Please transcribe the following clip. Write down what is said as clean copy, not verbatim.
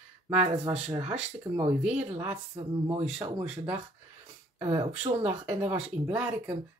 Maar het was hartstikke mooi weer, de laatste mooie zomerse dag op zondag. En dat was in Blaricum.